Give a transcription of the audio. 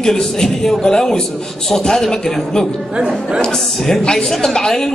Geliso iyo ogolaan weyso soo taada ma gelin, ma ogid. Caysho dambe caleelin.